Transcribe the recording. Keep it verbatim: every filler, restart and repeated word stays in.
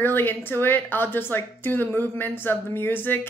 Really into it, I'll just like do the movements of the music.